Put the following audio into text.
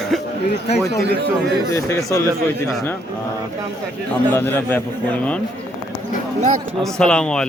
30 থেকে 40 35 না? আমদানিরা ব্যাপক পরিমাণ। আসসালামু।